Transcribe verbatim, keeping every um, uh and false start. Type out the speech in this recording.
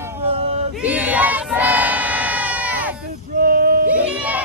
B S S!